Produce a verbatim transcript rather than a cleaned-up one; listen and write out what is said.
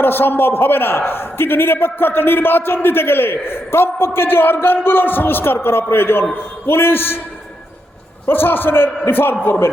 সম্ভব হবে না। কিন্তু নিরপেক্ষ একটা নির্বাচন দিতে গেলে কমপক্ষে যে অর্গানগুলোর সংস্কার করা প্রয়োজন, পুলিশ প্রশাসনের রিফর্ম করবেন।